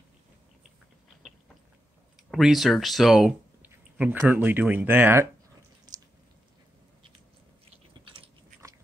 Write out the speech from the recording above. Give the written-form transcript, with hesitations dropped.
Research, so I'm currently doing that.